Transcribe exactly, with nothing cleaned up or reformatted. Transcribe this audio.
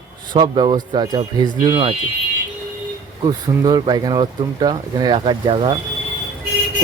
সব ব্যবস্থা আছে, আর ভেজলিনও আছে। খুব সুন্দর পায়খানা বাথরুমটা, এখানে রাখার জায়গা।